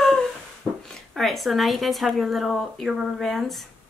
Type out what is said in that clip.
Alright, so now you guys have your rubber bands.